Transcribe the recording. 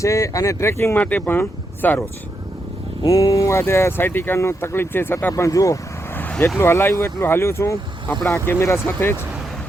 છે અને ટ્રેકિંગ માટે પણ સારો છે. હું આજે સાયટિકાનો તકલીફ છે છતાં પણ જુઓ, જેટલું હલાવ્યું એટલું હાલ્યું છું આપણા કેમેરા સાથે જ.